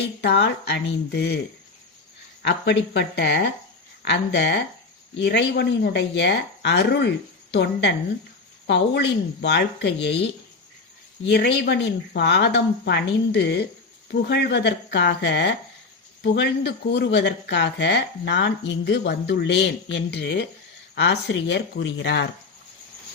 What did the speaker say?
தாள் அணிந்து. அப்படிப்பட்ட அந்த இறைவனினுடைய அருள் தொண்டன் பவுலின் வாழ்க்கையை இறைவனின் பாதம் பணிந்து புகழ்வதற்காக, புகழ்ந்து கூறுவதற்காக நான் இங்கு வந்துள்ளேன் என்று ஆசிரியர் கூறுகிறார்.